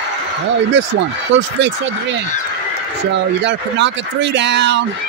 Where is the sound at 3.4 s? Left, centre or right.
Right.